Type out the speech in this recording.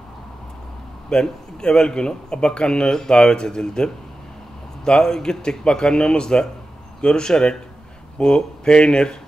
Ben evvel günü bakanlığa davet edildim. Gittik bakanlığımızla görüşerek bu peynir,